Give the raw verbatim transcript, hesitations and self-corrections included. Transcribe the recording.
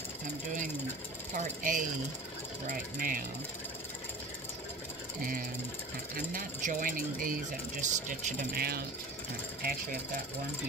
I'm doing part A right now, and I'm not joining these, I'm just stitching them out. Uh, actually, I've got one here.